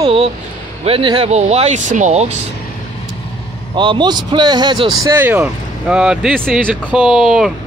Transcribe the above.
When you have a white smokes, most place has a sale. This is called.